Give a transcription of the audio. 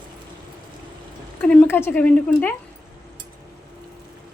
ఒక నిమ్మకాయ చెక్క పిండుకుంటే.